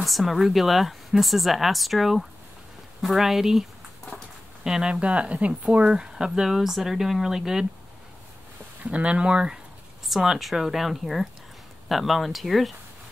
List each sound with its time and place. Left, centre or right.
0.0 s speech: centre
4.6 s speech: centre
8.8 s speech: centre
10.0 s speech: centre